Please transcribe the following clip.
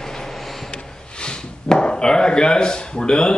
All right, guys, we're done.